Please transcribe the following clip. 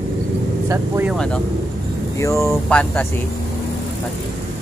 Saan po yung ano? Yung Fantasy?